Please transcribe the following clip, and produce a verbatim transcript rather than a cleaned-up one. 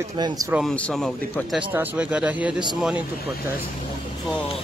Statements from some of the protesters who gathered here this morning to protest for.